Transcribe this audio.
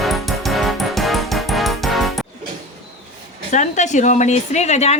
Sant Shiromani Shri Gajanan.